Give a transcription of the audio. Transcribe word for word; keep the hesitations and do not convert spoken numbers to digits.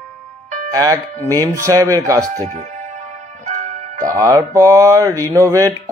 এক মেম সাহেবের কাছ থেকে। তারপর রিনোভেট।